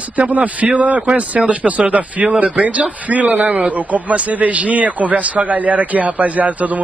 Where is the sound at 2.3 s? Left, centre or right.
Right.